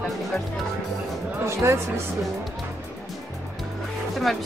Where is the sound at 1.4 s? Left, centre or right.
Right.